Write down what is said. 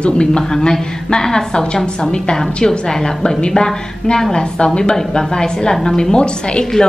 Dụng mình mặc hàng ngày. Mã 668, chiều dài là 73, ngang là 67 và vai sẽ là 51, size XL.